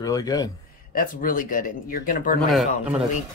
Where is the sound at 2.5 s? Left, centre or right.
Centre.